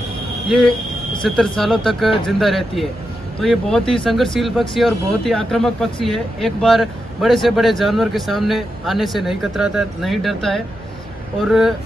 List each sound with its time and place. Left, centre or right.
0.5 s speech: centre